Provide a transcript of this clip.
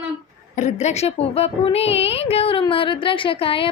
రుద్రాక్ష పువ్వ పునే గౌరమ్మ రుద్రాక్ష కాయ.